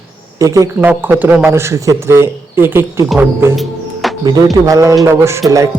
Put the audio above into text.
এক এক নক্ষত্র মানুষের ক্ষেত্রে এক একটি ঘটবে। ভিডিওটি ভালো লাগলে অবশ্যই লাইক।